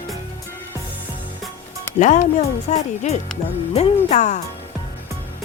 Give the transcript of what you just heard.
라면 사리를 넣는다.